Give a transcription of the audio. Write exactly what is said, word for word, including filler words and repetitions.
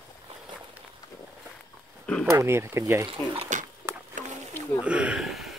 โอ้นี่กันใหญ่